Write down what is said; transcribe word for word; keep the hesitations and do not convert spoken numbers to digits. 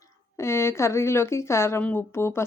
కర్రీలోకి కారం, ఉప్పు, పసుపు.